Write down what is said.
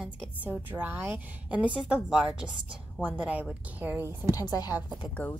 Hands get so dry, and this is the largest one that I would carry. Sometimes I have like a go.